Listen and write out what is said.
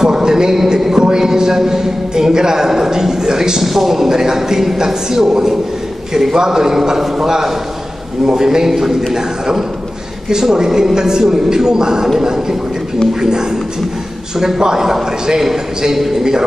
Fortemente coesa e in grado di rispondere a tentazioni che riguardano in particolare il movimento di denaro, che sono le tentazioni più umane ma anche quelle più inquinanti, sulle quali rappresenta, ad esempio, l'Emilia.